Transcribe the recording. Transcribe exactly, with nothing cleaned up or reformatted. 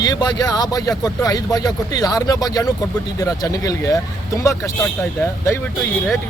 ಈ ಭಾಗ್ಯ ಆ ಭಾಗ್ಯ ಕೊಟ್ಟು, ಐದು ಭಾಗ್ಯ ಕೊಟ್ಟು, ಇದು ಆರನೇ ಭಾಗ್ಯನೂ ಕೊಟ್ಬಿಟ್ಟಿದ್ದೀರಾ ಜನಗಳಿಗೆ. ತುಂಬ ಕಷ್ಟ ಆಗ್ತಾ ಇದೆ. ದಯವಿಟ್ಟು ಈ ರೇಟ್.